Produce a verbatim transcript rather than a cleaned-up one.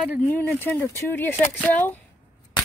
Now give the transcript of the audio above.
The new Nintendo two D S X L.